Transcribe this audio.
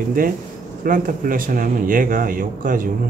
근데 plantar flexion 하면 얘가 여기까지 오는.